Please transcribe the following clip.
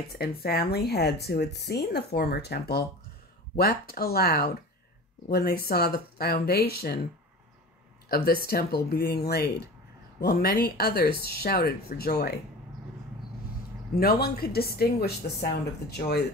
And family heads who had seen the former temple wept aloud when they saw the foundation of this temple being laid, while many others shouted for joy. No one could distinguish the sound of the joy.